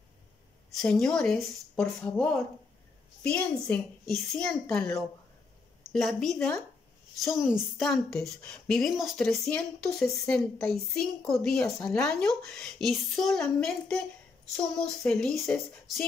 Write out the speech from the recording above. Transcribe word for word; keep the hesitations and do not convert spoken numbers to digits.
Señores, por favor, piensen y siéntanlo. La vida son instantes. Vivimos trescientos sesenta y cinco días al año y solamente somos felices.